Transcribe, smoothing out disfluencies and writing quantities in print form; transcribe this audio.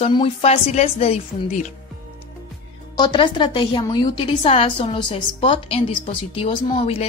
Son muy fáciles de difundir. Otra estrategia muy utilizada son los spots en dispositivos móviles.